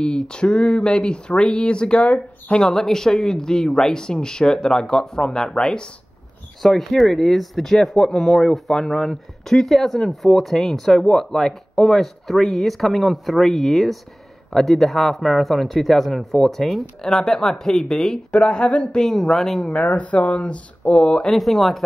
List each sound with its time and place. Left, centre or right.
0.0 s speech: left
2.0 s speech: left
2.5 s speech: centre
6.6 s speech: centre
18.3 s speech: left
18.9 s speech: centre
19.7 s speech: left
21.3 s speech: centre